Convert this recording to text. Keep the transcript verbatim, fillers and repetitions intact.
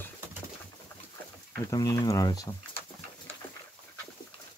Это мне не нравится.